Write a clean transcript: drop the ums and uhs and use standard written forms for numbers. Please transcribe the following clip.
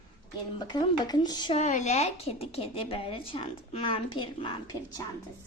Gelin bakalım. Bakın şöyle kedi kedi böyle çanta, vampir vampir çantası.